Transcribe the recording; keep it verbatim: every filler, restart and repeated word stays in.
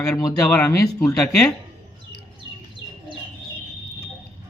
আগের মধ্যে আবার আমি স্পুলটাকে।